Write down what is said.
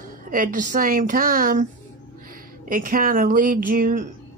At the same time, it kind of leads you